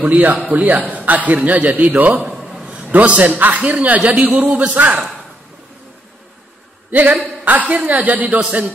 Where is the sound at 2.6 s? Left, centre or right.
Centre.